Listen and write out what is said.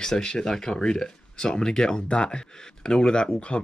So shit that I can't read it. So I'm going to get on that, and all of that will come.